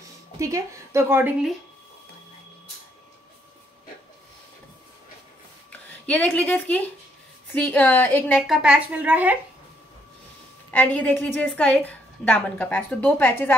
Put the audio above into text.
ठीक है। तो अकॉर्डिंगली ये देख लीजिए इसकी एक नेक का पैच मिल रहा है एंड ये देख लीजिए इसका एक दामन का पैच। तो दो पैचेस।